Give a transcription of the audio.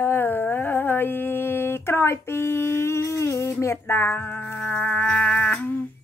យក្រោយពីមេដា។